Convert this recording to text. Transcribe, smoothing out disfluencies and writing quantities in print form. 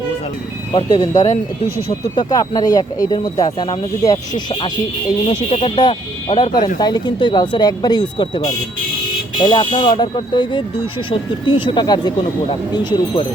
করতে হইবেন। ধরেন 270 টাকা আপনার এইটার মধ্যে আছে, আর আপনি যদি 180 এই 79 টাকারটা অর্ডার করেন তাইলে কিন্তু এই ভাউচার একবারে ইউজ করতে পারবেন। তাহলে আপনার অর্ডার করতে হইবে 270 300 টাকার যে কোনো প্রোডাক্ট, 300-র উপরে।